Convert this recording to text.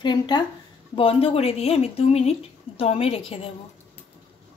ফ্লেমটা বন্ধ করে দিয়ে আমি 2 মিনিট দমে রেখে দেব।